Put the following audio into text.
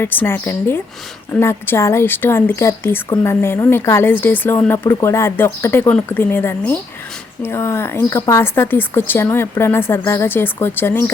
Snack అండి, నాకు చాలా ఇష్టం, అందుకే అది తీసుకున్నాను నేను. నేను కాలేజ్ డేస్లో ఉన్నప్పుడు కూడా అది ఒక్కటే కొనుక్కు తినేదాన్ని. ఇంకా పాస్తా తీసుకొచ్చాను, ఎప్పుడైనా సరదాగా చేసుకోవచ్చని. ఇంకా.